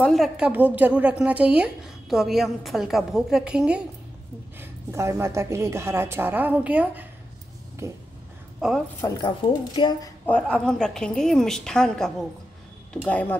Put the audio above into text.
फल रख का भोग जरूर रखना चाहिए। तो अभी हम फल का भोग रखेंगे। गाय माता के लिए हरा चारा हो गया और फल का भोग हो गया। और अब हम रखेंगे ये मिष्ठान का भोग। तो गाय माता।